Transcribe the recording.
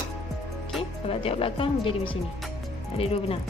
Okey, kalau tengok belakang jadi macam ni. Ada dua benang.